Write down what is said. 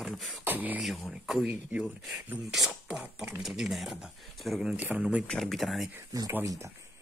Coglione, coglione, non ti sopporto, arbitro di merda. Spero che non ti faranno mai più arbitrare nella tua vita.